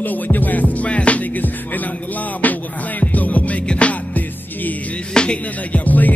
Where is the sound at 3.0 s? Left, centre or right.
Left.